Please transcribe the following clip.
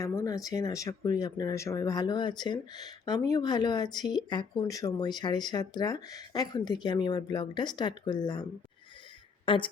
কেমন আছেন? আশা করি আপনারা সবাই ভালো আছেন। আমিও ভালো আছি। এখন সময় 7:30। এখন থেকে আমি আমার ব্লগটা স্টার্ট করলাম। আজ।